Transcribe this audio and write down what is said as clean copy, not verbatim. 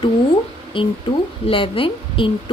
2 into 11 into